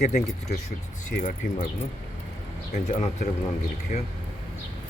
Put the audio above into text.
Yerden getiriyor, şu şey var, pin var bunun. Önce anahtarı bulmam gerekiyor.